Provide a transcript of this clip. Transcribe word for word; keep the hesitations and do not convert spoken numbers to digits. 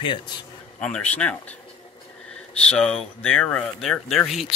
Pits on their snout. So they're uh, they're they're heat.